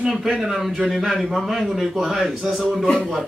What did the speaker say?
Nampenda na mjua ni nani, mama yangu ndio yuko hai. Sasa huo ndo wangu wa.